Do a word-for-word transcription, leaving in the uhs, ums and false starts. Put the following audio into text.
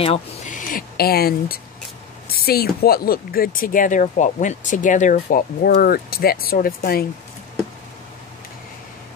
Now and see what looked good together, what went together, what worked, that sort of thing.